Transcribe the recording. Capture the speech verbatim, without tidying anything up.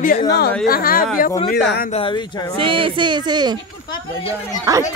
No, ajá, vio fruta. Comida anda esa bicha. Sí, sí, sí. Ay.